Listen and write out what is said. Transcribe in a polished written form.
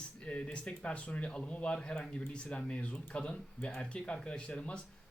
Destek personeli alımı var. Herhangi bir liseden mezun kadın ve erkek arkadaşlarımız.